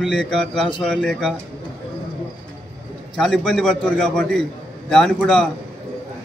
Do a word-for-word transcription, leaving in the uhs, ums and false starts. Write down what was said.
లేక ట్రాన్స్ఫర్ లేక చాలా ఇబ్బంది పడుతున్నారు. కాబట్టి దాన్ని కూడా.